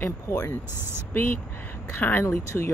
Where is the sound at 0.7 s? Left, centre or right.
Right.